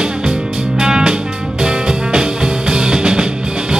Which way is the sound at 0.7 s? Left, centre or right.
Centre.